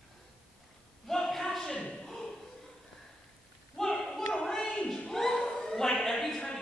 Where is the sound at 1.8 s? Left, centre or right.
Left.